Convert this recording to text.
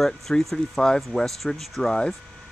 We're at 335 Westridge Drive.